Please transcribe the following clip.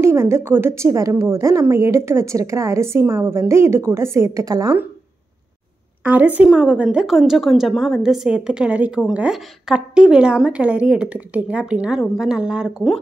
தண்ணி வந்து கொதிச்சு வரும்போது நம்ம எடுத்து வச்சிருக்கிற அரிசி மாவு வந்து இது கூட சேர்த்துக்கலாம். அரிசி மாவை வந்து கொஞ்சம் கொஞ்சமாக வந்து சேர்த்து கிளறிக்கோங்க. கட்டி விழாமல் கிளறி எடுத்துக்கிட்டிங்க அப்படின்னா ரொம்ப நல்லாயிருக்கும்.